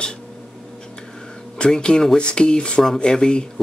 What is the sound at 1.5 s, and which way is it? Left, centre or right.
Speech, left.